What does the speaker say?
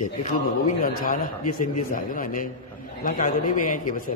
ก็คือเหมือนว่าวิ่งตอนเช้านะยืดเส้นยืดสายสักหน่อยนึงร่างกายตอนนี้เป็นไงกี่เปอร์เซ็นต์